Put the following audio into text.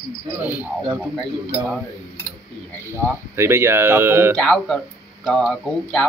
Ủng hộ một cái gì đó thì được cái gì hay đó. Thì bây giờ cho cứu cháu, cho cứu cháu.